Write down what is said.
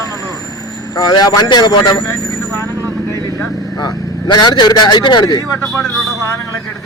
ആ, അതെ, ആ വണ്ടിയൊക്കെ പോട്ടെ. മാജിക്കിന്റെ സാധനങ്ങളൊന്നും കയ്യിലില്ല. ആ, എന്നാ കാണിച്ചേ, ഒരു ഐറ്റം കാണിച്ചേ. ഈ വട്ടപ്പാടിലുള്ള സാധനങ്ങളൊക്കെ എടുത്ത്.